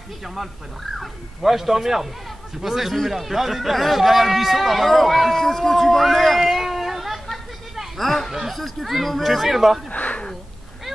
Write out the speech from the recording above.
Moi, je t'emmerde. C'est pour ça que je me mets là. Là, on est bien, là, je suis derrière le buisson normalement. Tu sais ce que tu m'emmerdes? Hein? Tu sais ce que tu m'emmerdes? Tu filmes, hein.